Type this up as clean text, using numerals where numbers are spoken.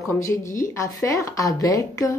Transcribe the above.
Comme j'ai dit, à faire avec.